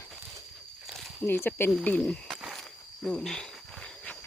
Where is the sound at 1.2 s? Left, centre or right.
Left.